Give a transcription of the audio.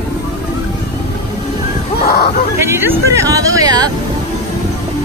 Can you just put it all the way up?